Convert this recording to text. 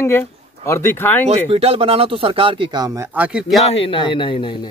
और दिखाएंगे। हॉस्पिटल बनाना तो सरकार की काम है, आखिर क्या? नहीं नहीं नहीं नहीं नहीं।